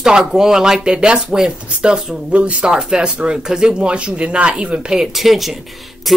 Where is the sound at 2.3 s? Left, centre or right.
Right.